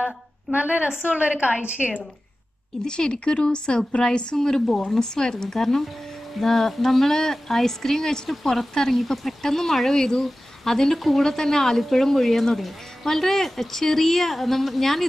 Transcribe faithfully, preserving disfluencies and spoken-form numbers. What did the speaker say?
നല്ല രസമുള്ളൊരു കാഴ്ചയായിരുന്നു. ഇത് ശരിക്കൊരു സർപ്രൈസും ഒരു ബോണസും ആയിരുന്നു. കാരണം നമ്മൾ ഐസ്ക്രീം കഴിച്ചിട്ട് പുറത്തിറങ്ങിയപ്പോൾ പെട്ടെന്ന് മഴ പെയ്തു. അതിന്റെ കൂടെ തന്നെ ആലിപ്പഴം പൊഴിയാൻ തുടങ്ങി. വളരെ ചെറിയ നമ്മ ഞാൻ.